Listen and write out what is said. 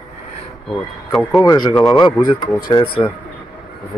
Вот. Колковая же голова будет, получается,